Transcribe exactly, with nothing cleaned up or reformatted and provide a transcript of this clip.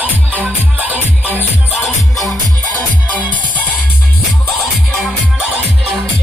(no speech)